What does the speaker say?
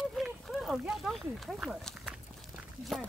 Oh, ja, dank u. Geef maar. Die zijn.